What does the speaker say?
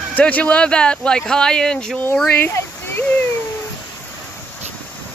Don't you love that, like, high-end jewelry? I do.